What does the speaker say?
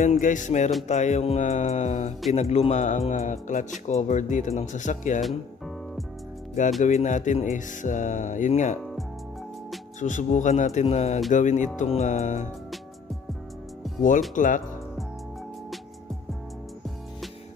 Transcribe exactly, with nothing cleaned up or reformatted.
Ayan guys, meron tayong uh, pinaglumaang uh, clutch cover dito ng sasakyan. Gagawin natin is, uh, yun nga, susubukan natin na gawin itong uh, wall clock.